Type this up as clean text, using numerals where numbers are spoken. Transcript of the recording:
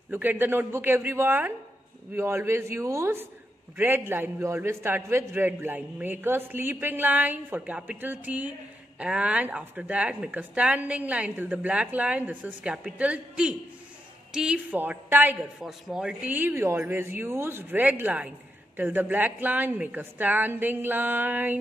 Look at the notebook, everyone. We always use red line. We always start with red line. Make a sleeping line for capital T, and after that make a standing line till the black line. This is capital T. T for tiger. For small t, we always use red line. Till the black line, make a standing line.